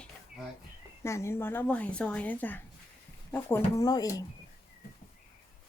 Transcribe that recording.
はい。 นั่นเห็นบ่เราบ่ให้ซอยนะจ๊ะแล้วขนของเราเอง。